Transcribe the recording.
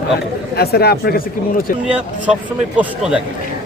এছাড়া আপনার কাছে কি মনে হচ্ছে? নিয়ে সবসময় প্রশ্ন জাগে।